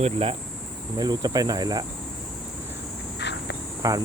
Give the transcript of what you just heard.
มืดแล้ว ไม่รู้จะไปไหนแล้ว ผ่าน